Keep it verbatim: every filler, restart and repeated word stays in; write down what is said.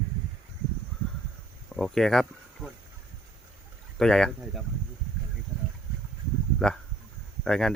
โอเคครับ ตัวใหญ่อะ เหรอ รายงาน